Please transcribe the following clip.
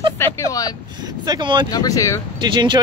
Second one. Second one. Number two. Did you enjoy?